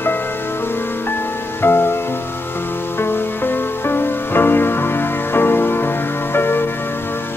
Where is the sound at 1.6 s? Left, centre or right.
Left.